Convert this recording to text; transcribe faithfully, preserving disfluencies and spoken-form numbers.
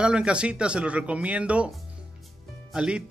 Háganlo en casita, se los recomiendo. Alito.